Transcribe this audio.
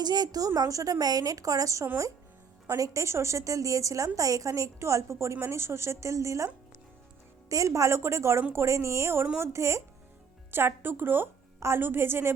যেহেতু মাংসটা ম্যারিনেট করার সময় অনেকটাই সর্ষের তেল দিয়েছিলাম, তাই এখানে একটু অল্প পরিমাণে সর্ষের তেল দিলাম। তেল ভালো করে গরম করে নিয়ে ওর মধ্যে 4 টুকরো আলু ভেজে নেব।